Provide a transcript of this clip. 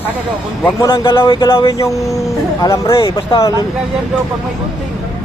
Ano daw, Huwag mo nang galawin-galawin yung alambre. Basta Tanggal yan daw pag may gunting.